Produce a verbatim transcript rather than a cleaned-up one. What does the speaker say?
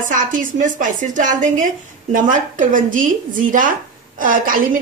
साथ ही इसमें स्पाइसेस डाल देंगे, नमक, कलौंजी, जीरा, काली मिर्च।